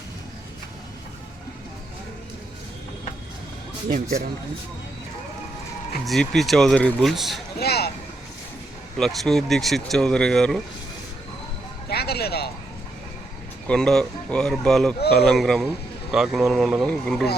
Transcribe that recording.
ఏం పేరు అంటే? జీపీ చౌదరి బుల్స్, లక్ష్మీ దీక్షిత్ చౌదరి గారు, కొండవారిపాలెం గ్రామం, కాకుమాను మండలం, గుంటూరు.